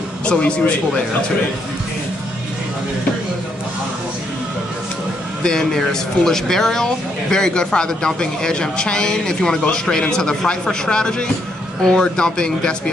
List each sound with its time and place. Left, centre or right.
0.2 s speech: centre
5.4 s speech: centre